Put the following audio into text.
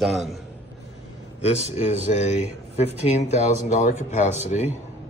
Done. This is a $15,000 capacity.